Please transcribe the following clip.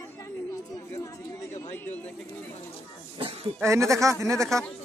हिने देखा, हिने देखा।